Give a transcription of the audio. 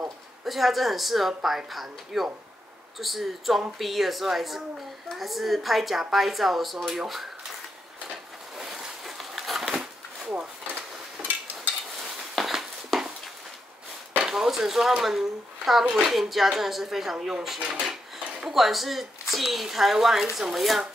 而且它真的很适合摆盘用，就是装逼的时候，还是拍假掰照的时候用。哇！我只能说他们大陆的店家真的是非常用心，不管是寄台湾还是怎么样。